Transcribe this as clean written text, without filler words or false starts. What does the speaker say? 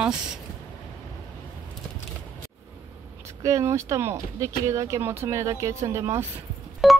ます。机の下もできるだけもう積めるだけ積んでます。